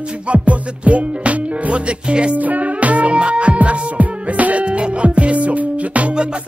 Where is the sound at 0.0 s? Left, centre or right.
Right.